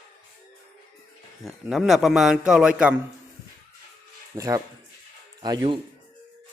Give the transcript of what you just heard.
น้ำหนักประมาณ 900 กรัม นะครับ อายุ